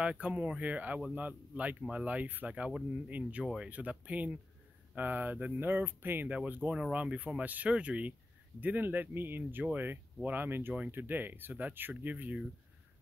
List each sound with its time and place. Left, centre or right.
0.0 s speech: centre